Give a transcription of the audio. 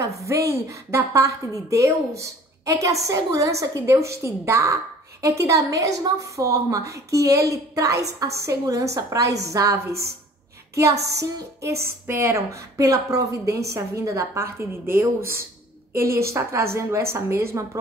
Vem da parte de Deus é que a segurança que Deus te dá é que da mesma forma que Ele traz a segurança para as aves, que assim esperam pela providência vinda da parte de Deus, Ele está trazendo essa mesma